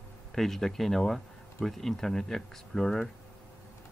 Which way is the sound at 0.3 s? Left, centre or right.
Centre.